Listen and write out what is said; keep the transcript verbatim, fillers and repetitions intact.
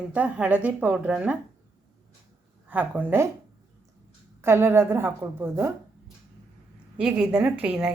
ಅಂತ ಹಳದಿ ಪೌಡ್ರನ್ನು ಹಾಕ್ಕೊಂಡೆ. ಕಲರ್ ಆದರೂ ಹಾಕ್ಕೊಳ್ಬೋದು. ಈಗ ಇದನ್ನು ಕ್ಲೀನಾಗಿ.